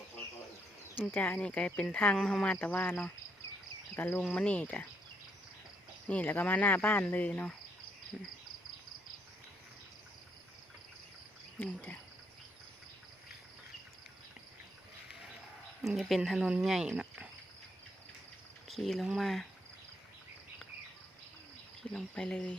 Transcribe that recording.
นี่จ้ะ นี่ก็เป็นทางเฮามาแต่ว่าเนาะ แล้วก็ลงมานี่จ้ะ นี่แล้วก็มาหน้าบ้านเลยเนาะ นี่จ้ะ นี่จะเป็นถนนใหญ่เนาะ ขี่ลงมา ขี่ลงไปเลย